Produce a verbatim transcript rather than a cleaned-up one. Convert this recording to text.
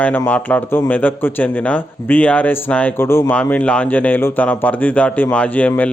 ఆయన మాట్లాడుతూ మెదక్కు చెందిన బీఆర్ఎస్ నాయకుడు మామిండ్ల ఆంజనేయులు తన పరిధి దాటి మాజీ ఎమ్మెల్యే.